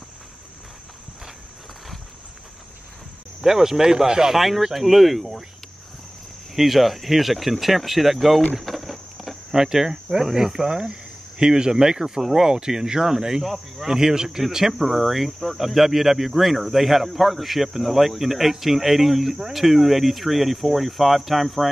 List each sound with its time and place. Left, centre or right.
3.4 s speech: centre
4.4 s speech: centre
6.5 s speech: centre
8.5 s patter: centre
9.5 s speech: centre
12.2 s speech: centre
12.4 s speech: right
13.9 s speech: right
14.8 s speech: centre